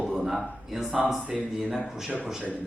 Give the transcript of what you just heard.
Olduğuna, insan sevdiğine koşa koşa gider.